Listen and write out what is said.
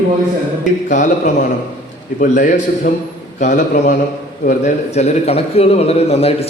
Voice, കാലപ്രമാണം, ഇപ്പോൾ ലയശുദ്ധം, കാലപ്രമാണം എന്ന് പറഞ്ഞാൽ ചിലർ കണക്കുകൾ വളരെ നന്നായിട്ട്.